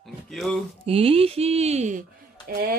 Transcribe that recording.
Thank you. Hihi.